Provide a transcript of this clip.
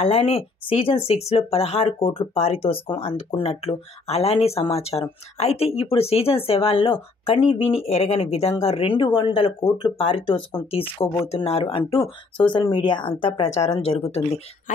అలానే సీజన్ 6లో 16 కోట్లు పారితోషికం అందుకున్నట్లు అలానే సమాచారం. అయితే ఇప్పుడు సీజన్ 7లో కని విని ఎరగని విధంగా 200 కోట్లు పారితోషికం తీసుకోబోతున్నారు అంటూ సోషల్ మీడియా అంతా ప్రచారం జరుగుతుంది.